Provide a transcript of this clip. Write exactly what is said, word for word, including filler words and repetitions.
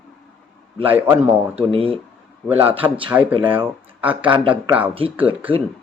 ไลออนมอตัวนี้ เวลาท่านใช้ไปแล้ว อาการดังกล่าวที่เกิดขึ้น